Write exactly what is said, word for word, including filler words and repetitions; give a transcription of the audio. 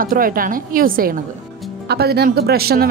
മാത്രമായിട്ടാണ് യൂസ് ചെയ്യണത്. അപ്പോൾ അതിന് നമുക്ക് ബ്രഷൊന്നും